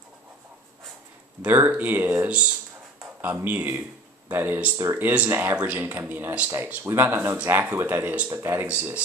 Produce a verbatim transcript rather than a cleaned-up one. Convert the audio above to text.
There is a mu, that is, there is an average income in the United States. We might not know exactly what that is, but that exists.